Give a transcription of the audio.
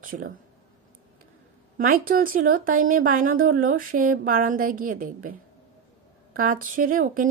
Mic চলছিল, তাই মেয়ে বায়না ধরলো সে বারান্দায় গিয়ে দেখবে। কাজ সেরে ওকে।